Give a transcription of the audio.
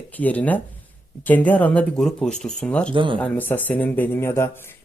Yerine kendi aralarında bir grup oluştursunlar. Değil mi? Yani mesela senin benim ya da